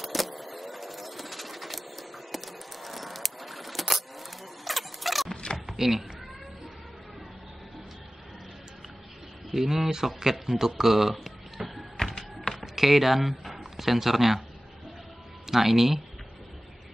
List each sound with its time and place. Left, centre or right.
0.0 s a sound: centre
5.8 s speech: centre
9.5 s speech: centre
10.8 s music: centre
12.0 s music: left
12.5 s computer keyboard: centre
13.7 s speech: centre
15.4 s speech: centre